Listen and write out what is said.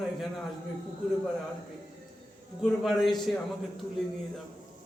এখানে আসবে, পুকুরে পাড়ে আসবে, পুকুরে পাড়ে এসে আমাকে তুলে নিয়ে যাবে।